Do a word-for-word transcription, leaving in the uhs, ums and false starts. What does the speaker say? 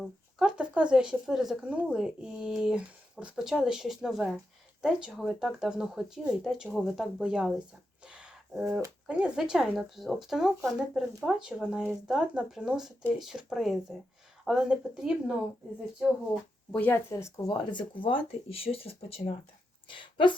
Карта вказує, щоб ви ризикнули і розпочали щось нове, те, чого ви так давно хотіли, і те, чого ви так боялися. Звичайно, обстановка непередбачувана і здатна приносити сюрпризи, але не потрібно із-за цього боятися ризикувати і щось розпочинати. Просто